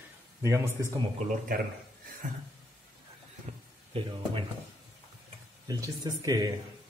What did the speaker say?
Digamos que es como color carne. Pero bueno, el chiste es que